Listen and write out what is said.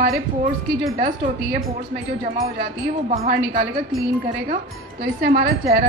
हमारे पोर्स की जो डस्ट होती है, पोर्स में जो जमा हो जाती है, वो बाहर निकालेगा, क्लीन करेगा। तो इससे हमारा चेहरा